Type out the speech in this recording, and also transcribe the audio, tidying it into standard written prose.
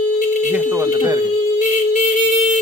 Y es todo el desvergue.